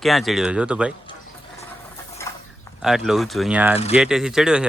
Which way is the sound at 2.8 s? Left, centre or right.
Centre.